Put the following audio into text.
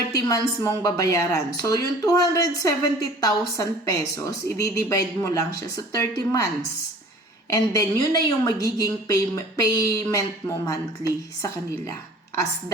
30 months mong babayaran. So, yung 270,000 pesos, i-divide mo lang siya sa 30 months. And then, yun na yung magiging payment mo monthly sa kanila as